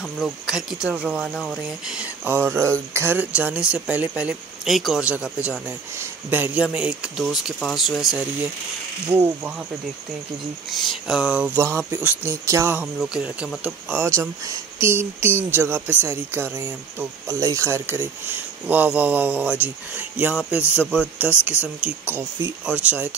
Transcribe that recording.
हम लोग घर की तरफ रवाना हो रहे हैं और घर जाने से पहले पहले एक और जगह पे जाना है। बहरिया में एक दोस्त के पास जो है सहरी है, वो वहाँ पे देखते हैं कि जी वहाँ पे उसने क्या हम लोग के लिए रखा। मतलब आज हम तीन तीन जगह पे सहरी कर रहे हैं, तो अल्लाह ही खैर करे। वाह वाह वाह वाह वाह जी, यहाँ पे ज़बरदस्त किस्म की कॉफ़ी और चाय।